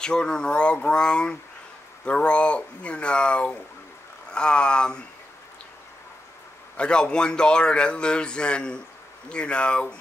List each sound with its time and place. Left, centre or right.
0.0 s a man's voice: centre
6.8 s a man's voice: centre